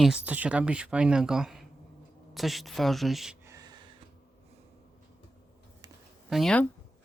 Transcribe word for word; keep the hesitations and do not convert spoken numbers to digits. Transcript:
Jest coś robić fajnego. Coś tworzyć. No nie?